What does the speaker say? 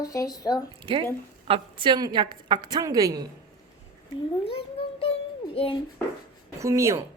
써있어. 이게? 악창갱이. 구미호.